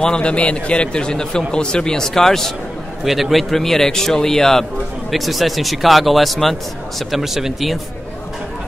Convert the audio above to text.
One of the main characters in the film called Serbian Scars. We had a great premiere, actually, big success in Chicago last month, September 17th.